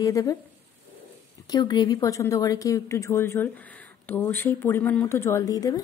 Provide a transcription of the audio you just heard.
দিয়ে দেবে। কেউ গ্রেভি পছন্দ করে, কেউ একটু ঝোল ঝোল, তো সেই পরিমাণ মতো জল দিয়ে দেবে।